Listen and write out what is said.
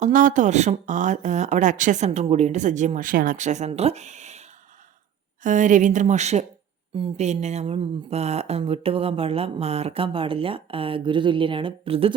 ഒന്നാമത്തെ വർഷം അവിടെ അക്ഷയ സെൻറ്ററും കൂടിയുണ്ട്. സജീവ് മാഷയാണ് അക്ഷയ സെൻറ്റർ. രവീന്ദ്ര മാഷ് പിന്നെ നമ്മൾ വിട്ടുപോകാൻ പാടില്ല, മറക്കാൻ പാടില്ല, ഗുരുതുല്യനാണ്.